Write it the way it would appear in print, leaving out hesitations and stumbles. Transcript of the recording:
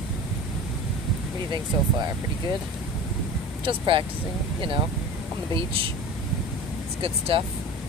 What do you think so far? Pretty good? Just practicing, you know, on the beach. It's good stuff.